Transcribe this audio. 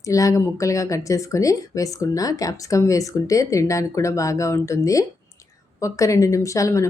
ఇలాగ ముక్కలుగా కట్ చేసుకొని వేసుకున్న క్యాప్సికమ్ వేసుకుంటే తినడానికి కూడా బాగా ఉంటుంది. ఒక్క 2 నిమిషాలు మనం.